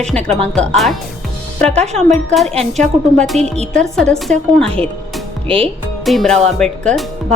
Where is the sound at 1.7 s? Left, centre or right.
Right.